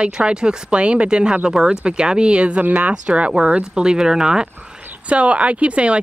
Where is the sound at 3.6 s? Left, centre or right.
Centre.